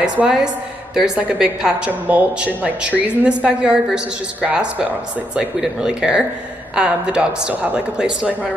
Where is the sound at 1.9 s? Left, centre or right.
Centre.